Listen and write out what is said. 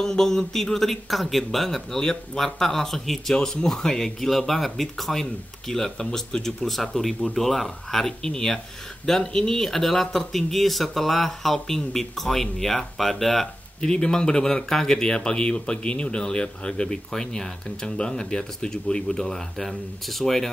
Bangun tidur tadi kaget banget ngelihat warta langsung hijau semua ya, gila banget. Bitcoin gila tembus 71.000 dolar hari ini ya. Dan ini adalah tertinggi setelah halving Bitcoin ya pada. Jadi memang benar-benar kaget ya, pagi-pagi ini udah ngelihat harga Bitcoinnya kenceng banget di atas 70.000 dolar. Dan sesuai dengan